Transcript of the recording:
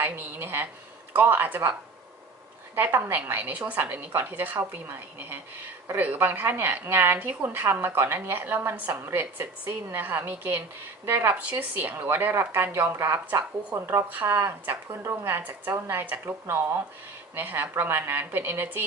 นี้นะคะก็อาจจะแบบ ได้ตำแหน่งใหม่ในช่วง 3 เดือนนี้ก่อนที่จะเข้าปีใหม่นะฮะหรือบางท่านเนี่ยงานที่คุณทำมาก่อนหน้านี้แล้วมันสำเร็จเสร็จสิ้นนะคะมีเกณฑ์ได้รับชื่อเสียงหรือว่าได้รับการยอมรับจากผู้คนรอบข้าง จากเพื่อนร่วมงานจากเจ้านายจากลูกน้องนะคะประมาณนั้นเป็น energy.